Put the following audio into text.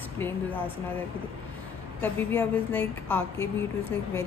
Explain those asanas, everything. तभी भी I was like, आके भी it was like very.